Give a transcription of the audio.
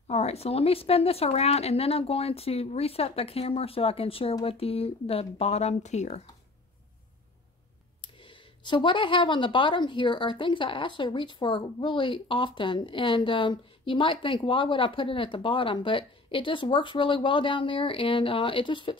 All right, so let me spin this around, and then I'm going to reset the camera so I can share with you the bottom tier. So what I have on the bottom here are things I actually reach for really often. And you might think, why would I put it at the bottom? But it just works really well down there, and it just fits